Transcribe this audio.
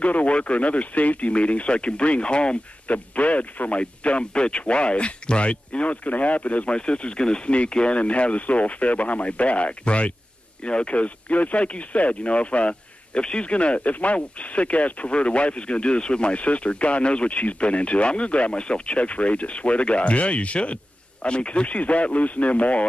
Go to work or another safety meeting so I can bring home the bread for my dumb bitch wife. Right. You know what's going to happen is my sister's going to sneak in and have this little affair behind my back. Right. You know, because, you know, it's like you said, you know, if my sick-ass perverted wife is going to do this with my sister, God knows what she's been into. I'm going to go have myself checked for AIDS, I swear to God. Yeah, you should. I mean, because if she's that loose and immoral,